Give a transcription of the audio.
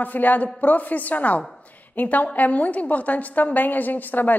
Afiliado profissional. Então, é muito importante também a gente trabalhar.